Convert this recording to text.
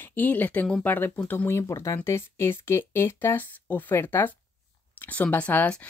Y les tengo un par de puntos muy importantes, es que estas ofertas son basadas